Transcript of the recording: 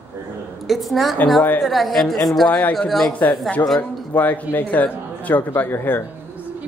It's not enough that I had to And why I could make that joke. Why I could make that joke about your hair.